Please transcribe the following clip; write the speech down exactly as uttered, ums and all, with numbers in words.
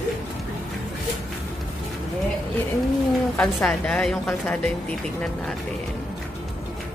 Eh, yun yung kalsada. Yung kalsada yung titignan natin.